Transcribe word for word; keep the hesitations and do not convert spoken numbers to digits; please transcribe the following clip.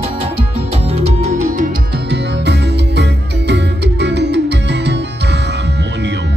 Ramone.